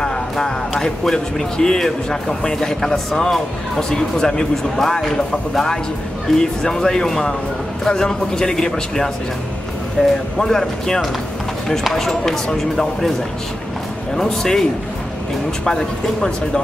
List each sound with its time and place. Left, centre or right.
0.0 s speech: centre
10.0 s speech: left
10.4 s speech: centre
14.1 s speech: centre